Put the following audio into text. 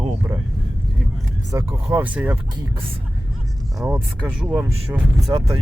Добре. І закохався я в Кікс. А от скажу вам, що ця